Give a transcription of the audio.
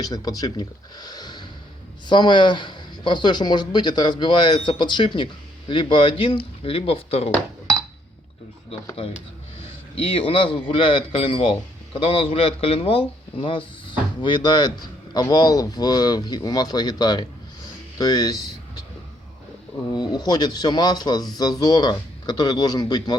Подшипниках. Самое простое, что может быть, это разбивается подшипник, либо один, либо второй, который сюда ставится. И у нас гуляет коленвал. Когда у нас гуляет коленвал, у нас выедает овал в масло гитаре. То есть уходит все масло с зазора, который должен быть.